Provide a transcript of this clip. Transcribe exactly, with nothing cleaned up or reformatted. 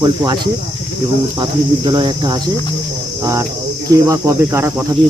প্রকল্প আছে এবং প্রাথমিক বিদ্যালয় একটা আছে। আর কে বা কবে কারা কথা দিয়ে।